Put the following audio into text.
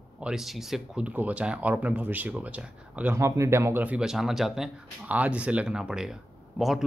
और इस चीज़ से खुद को बचाएं और अपने भविष्य को बचाएं। अगर हम अपनी डेमोग्राफी बचाना चाहते हैं, आज इसे लगना पड़ेगा। बहुत।